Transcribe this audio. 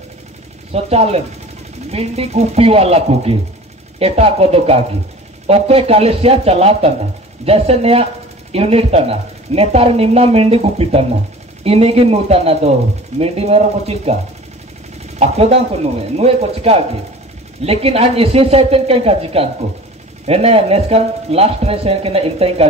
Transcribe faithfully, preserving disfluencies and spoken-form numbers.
शौचालय मिंडी गुपी वाला कोगे एटा को दो कागी ओके कालेसिया चलातना जैसे नया यूनिट तना नेतार निम्ना मेंडी गुपी तना इनिगे नुतना दो मेंडी मेरो को चिका अकोदां को नुए नुए को चिकागी लेकिन आज इसी साइतन कहीं का जिकान को एने नेस्कन लास्ट रे से के ना इंतई का।